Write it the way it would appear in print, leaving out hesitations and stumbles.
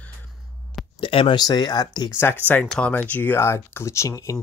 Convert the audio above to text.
The MOC at the exact same time as you are glitching in.